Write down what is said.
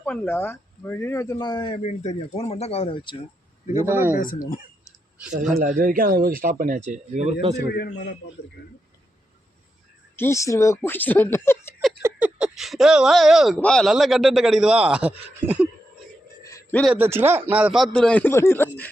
பண்ணல. வீடியோ வச்சோன்னா எப்படின்னு தெரியும். ஃபோன் பண்ணி தான் காதில் வச்சேன். இதுக்கப்புறம் தான் பேசணும். இல்லை, அது வரைக்கும் அந்த ஓகே ஸ்டாப் பண்ணியாச்சு. இதுக்கப்புறம் பேசுறது. எந்த வீடியோன்னு மேலே பார்த்துருக்கேன். கீச்சிருவே கூச்சிருவேன். ஏ வா, ஏ வா, நல்ல கண்டென்ட் கிடைக்குது வா. வீடியோ எடுத்து வச்சுங்கன்னா நான் அதை பார்த்து இது பண்ணிடுறேன்.